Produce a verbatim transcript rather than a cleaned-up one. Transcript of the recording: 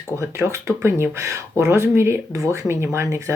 Трьох ступенів у розмірі двох мінімальних.